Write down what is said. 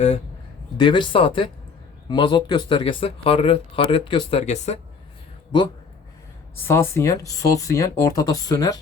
Devir saati, mazot göstergesi, hararet göstergesi. Bu sağ sinyal, sol sinyal, ortada söner.